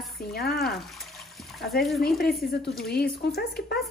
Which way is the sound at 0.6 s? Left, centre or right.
Centre.